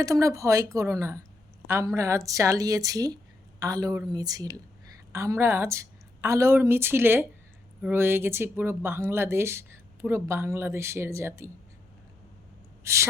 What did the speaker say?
তোমরা ভয় করো না, আমরা আজ চালিয়েছি আলোর মিছিল। আমরা আজ আলোর মিছিলে রয়ে গেছি পুরো বাংলাদেশ, পুরো বাংলাদেশের জাতি।